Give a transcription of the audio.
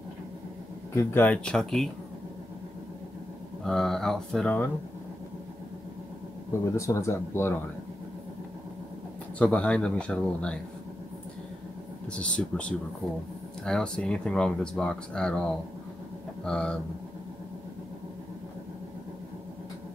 Good guy Chucky outfit on, but with this one has got blood on it. So behind him he should have a little knife. This is super, super cool. I don't see anything wrong with this box at all.